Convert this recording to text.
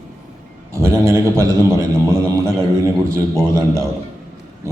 അവരങ്ങനെയൊക്കെ പലതും പറയും. നമ്മൾ നമ്മുടെ കഴിവിനെ കുറിച്ച് ബോധം ഉണ്ടാവണം.